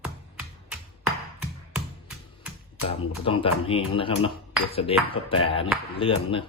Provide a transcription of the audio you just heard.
ตำก็ต้องตำแฮงนะครับเนาะ เดี๋ยวสะเด็นเข้าต๋านี่เป๋นเรื่องเนาะ